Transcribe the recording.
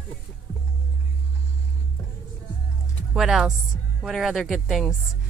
What else? What are other good things?